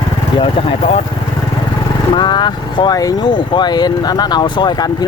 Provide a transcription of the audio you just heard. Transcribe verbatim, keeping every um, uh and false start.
เดี๋ยวจะให้ป้าออด มาคอยยู่คอยอันนั้นเอาซอยกันพี่.